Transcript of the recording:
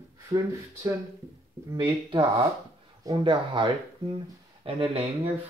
15 Meter ab und erhalten eine Länge.